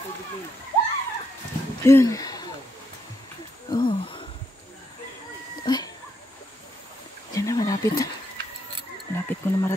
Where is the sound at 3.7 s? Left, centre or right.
Centre.